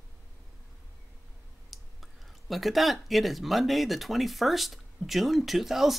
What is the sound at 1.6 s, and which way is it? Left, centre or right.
Speech, centre.